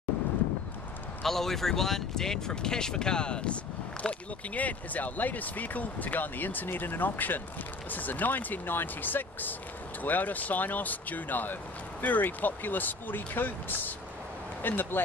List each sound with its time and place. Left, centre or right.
1.2 s speech: centre; by 15.0 s left